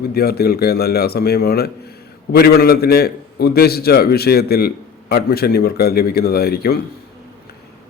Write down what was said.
വിദ്യാർത്ഥികൾക്ക് നല്ല സമയമാണ്. ഉപരിപഠനത്തിന് ഉദ്ദേശിച്ച വിഷയത്തിൽ അഡ്മിഷൻ ഇവർക്ക് ലഭിക്കുന്നതായിരിക്കും.